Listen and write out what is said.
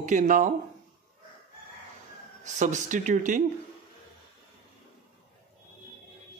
Okay, now substituting.